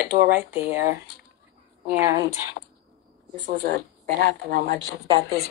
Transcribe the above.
Door right there. And this was a bathroom. I just got this.